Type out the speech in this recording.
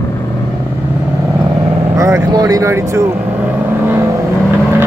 All right, come on, E92.